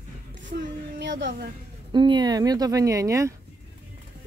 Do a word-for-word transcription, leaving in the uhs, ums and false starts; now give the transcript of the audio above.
Są miodowe. Nie, miodowe nie, nie?